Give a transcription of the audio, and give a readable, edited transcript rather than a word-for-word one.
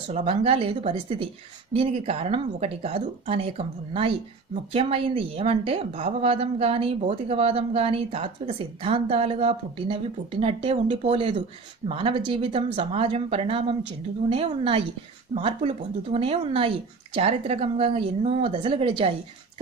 సులభంగా లేదు పరిస్థితి. దీనికి కారణం ఒకటి కాదు, అనేకం ఉన్నాయి. ముఖ్యమైంది ఏమంటే భావవాదం కానీ భౌతికవాదం కానీ తాత్విక సిద్ధాంతాలుగా పుట్టినవి పుట్టినట్టే ఉండిపోలేదు. మానవ జీవితం, సమాజం పరిణామం చెందుతూనే ఉన్నాయి, మార్పులు పొందుతూనే ఉన్నాయి. చారిత్రకంగా ఎన్నో దశలు గడిచాయి.